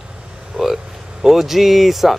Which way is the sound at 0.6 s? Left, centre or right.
Centre.